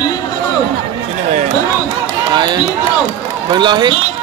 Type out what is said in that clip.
Sino ba yan? Ayan. Ibang lahi.